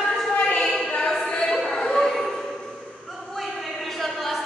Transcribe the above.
20. That was good, Carly. But wait, can I finish that last?